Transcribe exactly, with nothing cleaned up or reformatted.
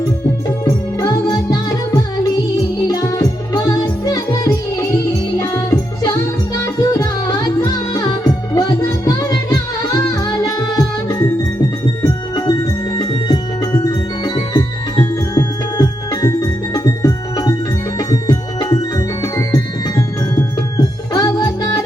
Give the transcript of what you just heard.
अवतार पहिला मत्स्य धरिला, शंकासुराचा वध करण्याला. अवतार.